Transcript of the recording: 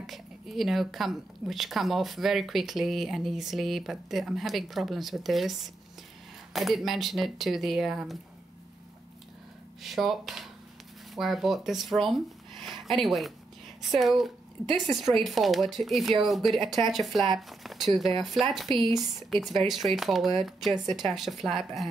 You know, which come off very quickly and easily, but I'm having problems with this. I did mention it to the shop where I bought this from. Anyway, so this is straightforward. If you're going to attach a flap to the flat piece, it's very straightforward. Just attach the flap.